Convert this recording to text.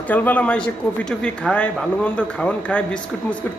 সকালবেলা মাইসে coffee toffee খায়, ভালো মন্দ খাওয়ান খায়, বিস্কুট মুস্কুট।